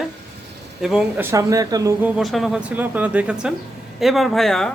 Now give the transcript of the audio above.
এবং সামনে একটা লোগো বসানো হয়েছিল, আপনারা দেখেছেন। এবার ভাইয়া।